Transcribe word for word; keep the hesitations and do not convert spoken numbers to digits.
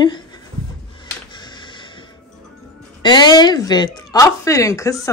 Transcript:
Evet. Aferin kız.